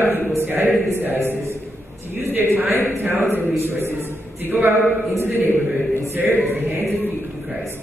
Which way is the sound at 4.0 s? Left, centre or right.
Right.